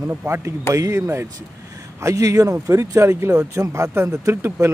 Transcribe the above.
பாட்டிக்கு பயிர்னு ஆயிடுச்சு. ஐயோ நம்ம பெருச்சாளிக்குள்ள வச்சோம், பார்த்தா இந்த திருட்டு பயல்.